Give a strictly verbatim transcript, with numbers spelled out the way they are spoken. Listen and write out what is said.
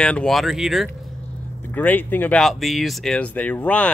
Water heater. The great thing about these is they run.